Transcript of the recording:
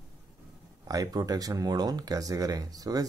Eye protection mode on कैसे करें। So guys,